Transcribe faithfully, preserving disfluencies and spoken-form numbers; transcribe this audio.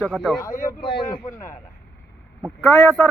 खात्यावर? एक रुपया पण नाही आला. मग काय या?